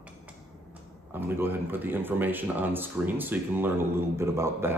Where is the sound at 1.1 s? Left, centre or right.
Centre.